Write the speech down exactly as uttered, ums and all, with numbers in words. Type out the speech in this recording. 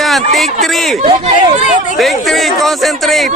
Yan, take three. Take three, concentrate.